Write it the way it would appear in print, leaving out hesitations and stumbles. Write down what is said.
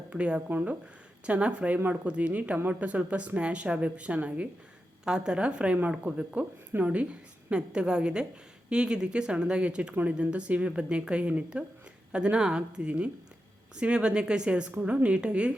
ಪುಡಿ ಹಾಕ್ಕೊಂಡು ಚೆನ್ನಾಗಿ ಫ್ರೈ ಮಾಡ್ಕೋತೀನಿ. ಟೊಮೊಟೊ ಸ್ವಲ್ಪ ಸ್ಮ್ಯಾಶ್ ಆಗಬೇಕು ಚೆನ್ನಾಗಿ, ಆ ಥರ ಫ್ರೈ ಮಾಡ್ಕೋಬೇಕು. ನೋಡಿ, ಮೆತ್ತಗಾಗಿದೆ. ಈಗ ಇದಕ್ಕೆ ಸಣ್ಣದಾಗಿ ಹೆಚ್ಚಿಟ್ಕೊಂಡಿದ್ದಂಥ ಸೀಮೆ ಬದನೆಕಾಯಿ ಏನಿತ್ತು ಅದನ್ನು ಹಾಕ್ತಿದ್ದೀನಿ. ಸೀಮೆ ಬದನೆಕಾಯಿ ಸೇರಿಸ್ಕೊಂಡು ನೀಟಾಗಿ.